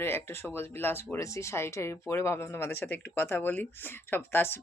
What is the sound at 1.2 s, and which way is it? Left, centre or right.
Speech, left.